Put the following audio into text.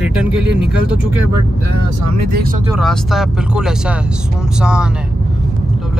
Return के लिए निकल तो चुके हैं, बट सामने देख सकते हो रास्ता है बिल्कुल ऐसा है, सुनसान है, मतलब।